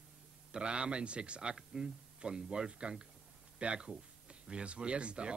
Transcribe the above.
Drama in 6 Akten von Wolfgang Berghof. Wer ist Wolfgang Erster